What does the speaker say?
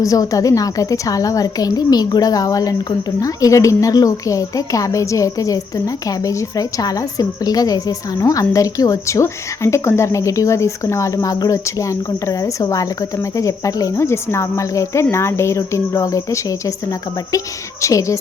Use అవుతుంది. నాకైతే చాలా వర్క్ అయింది, మీకు కూడా కావాలనుకుంటున్నా. ఇక డిన్నర్లోకి అయితే క్యాబేజీ అయితే చేస్తున్నా. క్యాబేజీ ఫ్రై చాలా సింపుల్గా చేసేసాను, అందరికీ వచ్చు. అంటే కొందరు నెగిటివ్గా తీసుకున్న వాళ్ళు మాకు కూడా వచ్చులే అనుకుంటారు కదా, సో వాళ్ళ కోసం అయితే చెప్పట్లేను. జస్ట్ నార్మల్గా అయితే నా day routine blog అయితే షేర్ చేస్తున్నా కాబట్టి షేర్.